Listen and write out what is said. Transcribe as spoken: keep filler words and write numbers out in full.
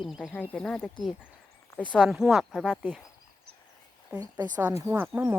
นไปให้ไปหน้าตะกี้ ไปซอนหวกไปว่าติ ไปไปซอนหวกมาหม